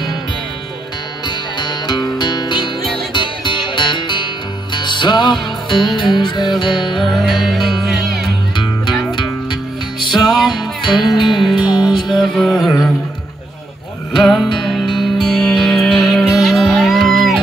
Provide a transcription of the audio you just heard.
Some fools never learn. Some fools never learn.